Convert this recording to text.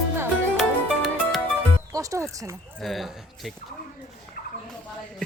না, মানে গরমটা মানে কষ্ট হচ্ছে না। হ্যাঁ, ঠিক।